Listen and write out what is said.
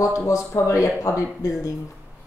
What was probably a public building.